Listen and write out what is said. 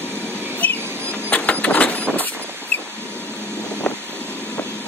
(no speech)